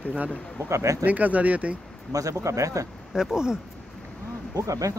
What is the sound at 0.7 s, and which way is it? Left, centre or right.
Speech, right.